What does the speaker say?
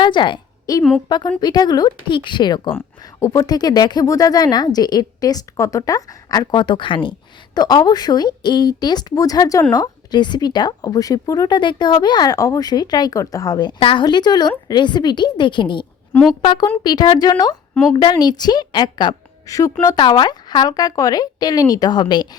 যায় এই মুগপাকন পিঠাগুলো ঠিক সেরকম। উপর থেকে দেখে বোঝা যায় না যে এর টেস্ট কতটা আর কতখানি। তো অবশ্যই এই টেস্ট বোঝার জন্য রেসিপিটা অবশ্যই পুরোটা দেখতে হবে আর অবশ্যই ট্রাই করতে হবে। তাহলে চলুন রেসিপিটি দেখে নিই। মুগপাকন পিঠার জন্য মুগ ডাল নিচ্ছি 1 কাপ। শুকনো তাওয়ায় হালকা করে টেলে নিতে হবে।